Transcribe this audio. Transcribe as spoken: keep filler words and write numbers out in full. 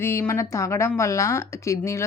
ఇది మన తాగడం వల్ల కిడ్నీలో.